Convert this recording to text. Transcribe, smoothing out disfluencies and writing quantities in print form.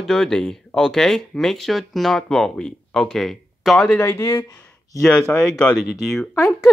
Dirty, okay? Make sure it's not worry. Okay, got it idea? Yes, I got it, idea. I'm good.